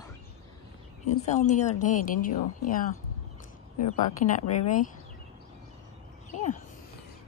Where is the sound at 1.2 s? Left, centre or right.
Centre.